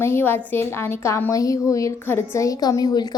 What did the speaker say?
वाचेल आणि कामही होईल, खर्चही कमी होईल.